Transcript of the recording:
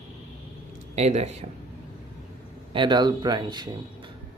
এই দেখেন adult Brine shrimp.